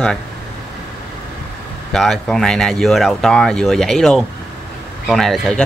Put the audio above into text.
Rồi. Rồi con này nè, vừa đầu to vừa dãy luôn. Con này là sự kết.